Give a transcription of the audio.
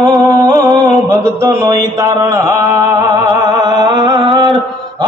ભક્તનો તારણહાર.